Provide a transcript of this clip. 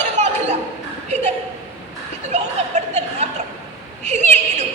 വാക്കില്ല. ഇത് രോഗപ്പെടുത്തൽ മാത്രം. ഇനിയെങ്കിലും.